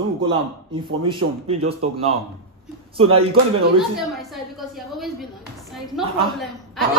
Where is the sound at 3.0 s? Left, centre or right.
Centre.